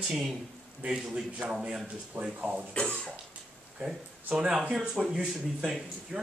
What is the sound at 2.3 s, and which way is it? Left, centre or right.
Speech, right.